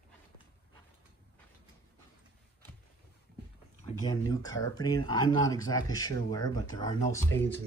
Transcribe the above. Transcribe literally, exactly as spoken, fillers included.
Again, new carpeting. I'm not exactly sure where, but there are no stains in